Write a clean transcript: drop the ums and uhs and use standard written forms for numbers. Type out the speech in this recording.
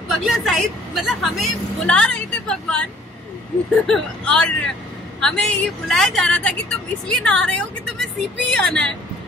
बंगला साहिब मतलब हमें बुला रहे थे भगवान और हमें ये बुलाया जा रहा था कि तुम इसलिए नहा रहे हो कि तुम्हें सीपी ही आना है।